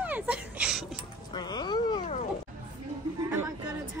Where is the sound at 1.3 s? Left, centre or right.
Centre.